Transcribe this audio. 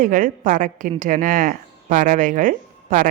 பறக்கின்றன. பறவைகள்.